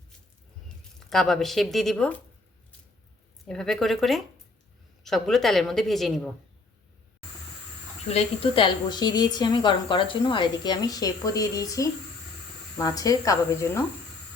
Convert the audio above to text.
কাবাবের শেপ দিয়ে দিব। এভাবে করে করে সবগুলো তেলের মধ্যে ভেজে নিব। চুলায় কিন্তু তেল বসিয়ে দিয়েছি আমি গরম করার জন্য, আর এদিকে আমি শেপও দিয়ে দিয়েছি মাছের কাবাবের জন্য।